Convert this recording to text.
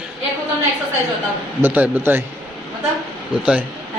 એક હું તમને એક્સરસાઇઝ બતાવું. બતાય, બતાય. બતાવ. બતાય.